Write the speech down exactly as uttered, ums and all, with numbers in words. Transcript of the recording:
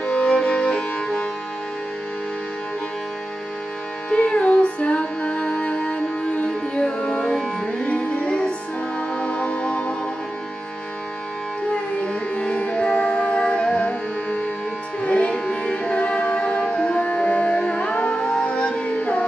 Dear old Southland, with your dreamy song, take me back, take me back where I belong.